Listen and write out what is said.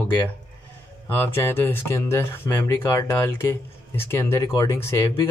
हो गया। आप चाहें तो इसके अंदर मेमोरी कार्ड डाल के इसके अंदर रिकॉर्डिंग सेव भी।